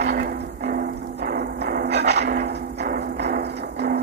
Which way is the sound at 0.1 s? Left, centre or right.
Right.